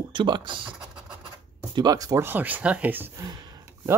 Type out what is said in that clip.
$2. $2, $4. Nice. No,